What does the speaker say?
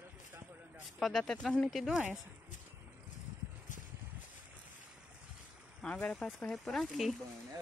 Isso pode até transmitir doença. A água era para escorrer por aqui.